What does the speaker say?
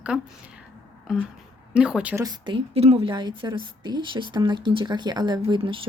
Не хоче рости, відмовляється рости, щось там на кінчиках є, але видно, що